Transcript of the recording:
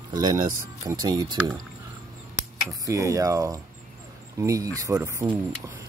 For letting us continue to fulfill y'all needs for the food.